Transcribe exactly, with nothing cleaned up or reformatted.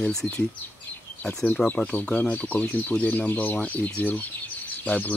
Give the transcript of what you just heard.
Health City at central part of Ghana to commission project number one eight zero by Brunei.